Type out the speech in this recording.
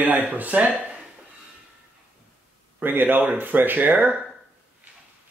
99%. Bring it out in fresh air.